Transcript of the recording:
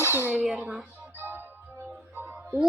Наверное.